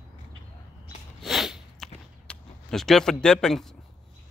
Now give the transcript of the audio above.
It's good for dipping.